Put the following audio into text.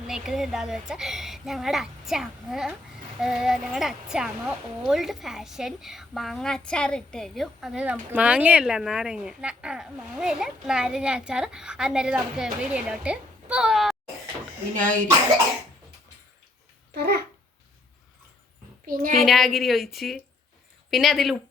വന്നേക്കുന്നത് എന്താണെന്ന് വെച്ചാൽ ഞങ്ങളുടെ അച്ചാമ്മ ഓൾഡ് ഫാഷൻ മാങ്ങാച്ചാർ ഇട്ട് തരും. അത് നമുക്ക് മാങ്ങയല്ല, നാരങ്ങ. മാങ്ങയില്ല, നാരങ്ങ അച്ചാർ. അന്നേരം നമുക്ക് വീഡിയോയിലോട്ട് പോവാം. വിനാഗിരി. പറ. പിന്നെ വിനാഗിരി ഒഴിച്ച് പിന്നെ അതിൽ.